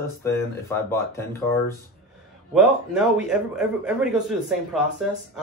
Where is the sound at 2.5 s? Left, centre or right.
Centre.